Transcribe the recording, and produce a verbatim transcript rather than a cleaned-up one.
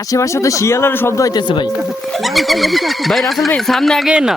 আশেপাশে তো শিয়ালের শব্দ হইতেছে ভাই। ভাই রাসেল ভাই, সামনে আগে না।